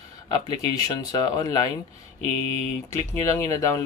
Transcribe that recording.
Application sa online. I-click nyo lang yung na-download.